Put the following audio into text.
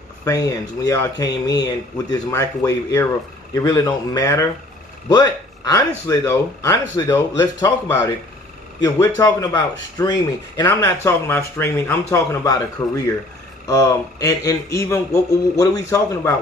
Fans when y'all came in with this microwave era. It really don't matter. But honestly though, let's talk about it. If we're talking about streaming, and I'm not talking about streaming, I'm talking about a career. And even what are we talking about?